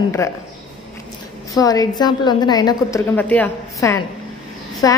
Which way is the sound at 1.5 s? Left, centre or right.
Centre.